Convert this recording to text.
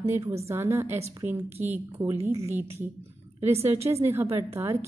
ने रोज़ाना एस्प्रिन की गोली ली थी। रिसर्चर्स ने खबरदार।